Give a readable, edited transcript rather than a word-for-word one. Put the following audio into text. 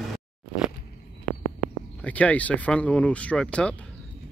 Okay, so front lawn all striped up.